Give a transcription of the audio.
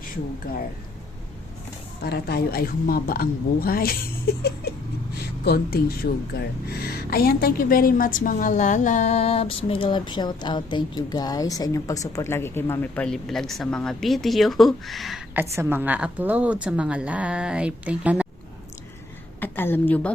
Sugar. Para tayo ay humaba ang buhay. Konting sugar. Ayan, thank you very much, mga lalabs. Mega love shout out. Thank you guys sa inyong pag-support lagi kay Mami Perly Vlog sa mga video at sa mga upload, sa mga live. Thank you. At alam nyo ba,